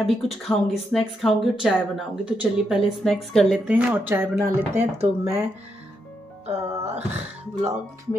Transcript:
अभी कुछ खाऊंगी, स्नैक्स खाऊंगी और चाय बनाऊंगी। तो चलिए पहले स्नैक्स कर लेते हैं और चाय बना लेते हैं। तो मैं व्लॉग में।